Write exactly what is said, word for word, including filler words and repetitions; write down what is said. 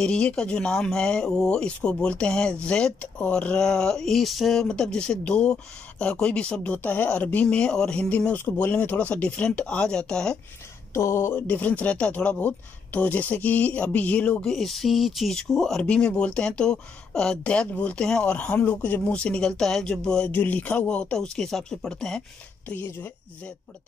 Area का जो नाम है वो इसको बोलते हैं ज़ैत। और इस मतलब जैसे दो कोई भी शब्द होता है अरबी में और हिंदी में, उसको बोलने में थोड़ा सा डिफरेंट आ जाता है, तो डिफरेंस रहता है थोड़ा बहुत। तो जैसे कि अभी ये लोग इसी चीज़ को अरबी में बोलते हैं तो दैत बोलते हैं, और हम लोग को जब मुंह से निकलता है, जब जो लिखा हुआ होता है उसके हिसाब से पढ़ते हैं तो ये जो है ज़ैत पढ़ते हैं।